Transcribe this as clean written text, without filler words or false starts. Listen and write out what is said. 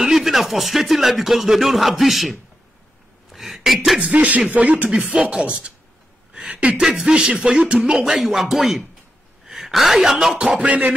Living a frustrating life because they don't have vision. It takes vision for you to be focused. It takes vision for you to know where you are going. I am not copying any.